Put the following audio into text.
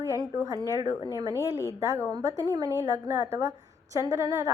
8, 12ನೇ ಮನೆಯಲ್ಲಿ ಇದ್ದಾಗ 9ನೇ ಮನೆ ಲಗ್ನ ಅಥವಾ ಚಂದ್ರನ.